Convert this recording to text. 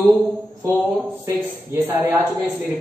2, 4, 6 ये सारे आ चुके हैं, इसलिए।